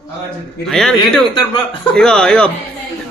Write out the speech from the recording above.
Ion గిటు ఇగో ఇగో.